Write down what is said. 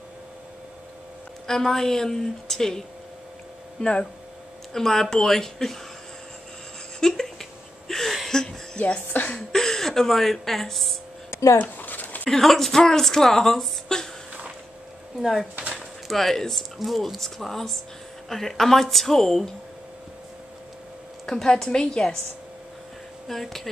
Am I in T? No. Am I a boy? Yes. Am I an S? No. In Oxborough's class? No. Right, it's Maud's class. Okay, am I tall? Compared to me, yes. Okay.